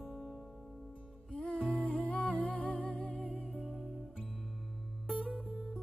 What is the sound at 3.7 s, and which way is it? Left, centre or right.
Music, centre.